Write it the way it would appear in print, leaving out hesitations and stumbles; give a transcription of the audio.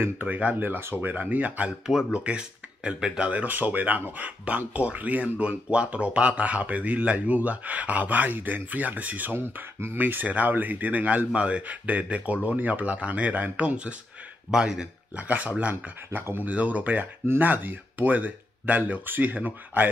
Entregarle la soberanía al pueblo, que es el verdadero soberano. Van corriendo en cuatro patas a pedirle ayuda a Biden. Fíjate si son miserables y tienen alma de colonia platanera. Entonces, Biden, la Casa Blanca, la Comunidad Europea, nadie puede darle oxígeno a